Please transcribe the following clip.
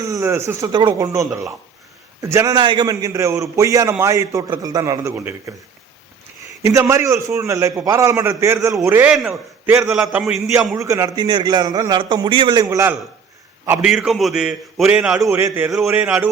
சிஸ்டத்தை கூட கொண்டு வந்துடலாம். ஜனநாயகம் என்கின்ற ஒரு பொய்யான மாயை தோற்றத்தில் தான் நடந்து கொண்டிருக்கிறது. இந்த மாதிரி ஒரு சூழ்நிலை இப்போ பாராளுமன்ற தேர்தல் ஒரே தேர்தலாக தமிழ் இந்தியா முழுக்க நடத்தினீர்களா என்றால் நடத்த முடியவில்லை உங்களால். அப்படி இருக்கும்போது ஒரே நாடு ஒரே தேர்தல், ஒரே நாடு.